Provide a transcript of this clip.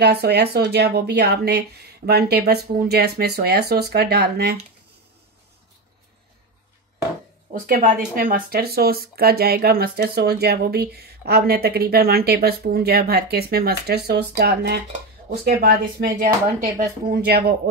Soya sauce जो है वो भी आपने 1 टेबल स्पून जो है इसमें सोया सॉस का डालना है। उसके बाद इसमें मस्टर्ड सॉस का जाएगा। मस्टर्ड सॉस जो है वो भी आपने तकरीबन 1 टेबल स्पून जो है भर के इसमें मस्टर्ड सॉस डालना है। उसके बाद इसमें जो है 1 टेबल स्पून जो है वो।